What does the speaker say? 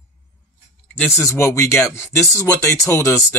This is what we got. This is what they told us.